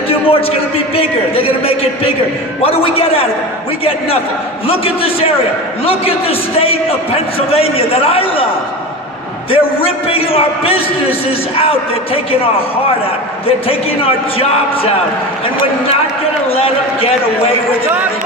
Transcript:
Do more. It's going to be bigger. They're going to make it bigger. What do we get out of it? We get nothing. Look at this area. Look at the state of Pennsylvania that I love. They're ripping our businesses out. They're taking our heart out. They're taking our jobs out. And we're not going to let them get away with it.